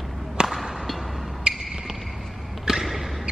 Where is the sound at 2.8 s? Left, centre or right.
Centre.